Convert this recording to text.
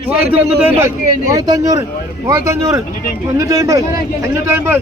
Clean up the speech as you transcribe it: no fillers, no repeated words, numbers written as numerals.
3350, 3500, 3500, 550, 550.